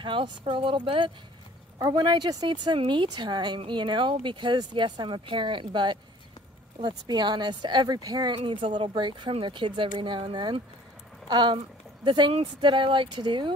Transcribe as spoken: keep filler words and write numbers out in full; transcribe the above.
House for a little bit, or when I just need some me time, you know, because yes, I'm a parent, but let's be honest, every parent needs a little break from their kids every now and then. Um, the things that I like to do.